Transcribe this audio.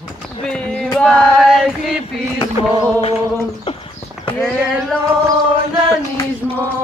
Viva el hipismo y el onanismo.